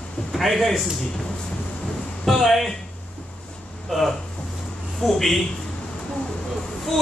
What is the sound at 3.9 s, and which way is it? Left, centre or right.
A man's voice, centre.